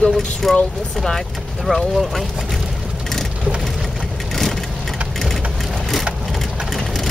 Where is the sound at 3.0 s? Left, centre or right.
Centre.